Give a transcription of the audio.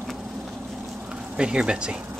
Right here, Betsy.